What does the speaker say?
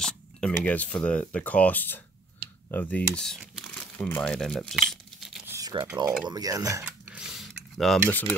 I mean, guys, for the cost of these, we might end up just scrapping all of them again. This will be